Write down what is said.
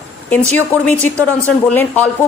NGO কর্মী চিত্তরঞ্জন বললেন, অল্প।